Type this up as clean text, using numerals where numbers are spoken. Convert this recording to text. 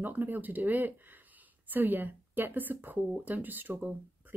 Not going to be able to do it. So yeah, get the support. Don't just struggle.